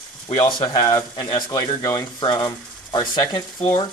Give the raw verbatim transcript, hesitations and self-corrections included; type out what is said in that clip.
We also have an escalator going from our second floor.